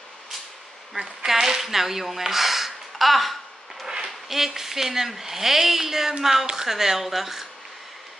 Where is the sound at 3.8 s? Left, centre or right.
Centre.